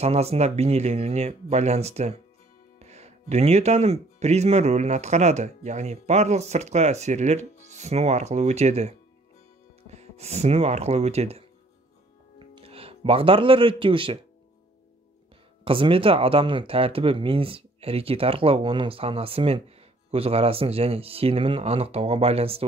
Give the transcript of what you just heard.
Санасында бейнеленуіне байланысты. Дүниетаным призма рөлін атқарады, яғни барлық сыртқы әсерлер сыну арқылы өтеді. Сыну арқылы өтеді. Бағдарлы реттеуші қызметі адамның тәртібі мен әрекеті арқылы оның санасы мен көзқарасын және сенімін анықтауға байланысты.